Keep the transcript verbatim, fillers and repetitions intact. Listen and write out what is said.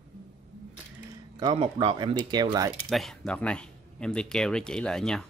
Có một đọt em đi keo lại, đây đọt này em đi keo để chỉ lại nha.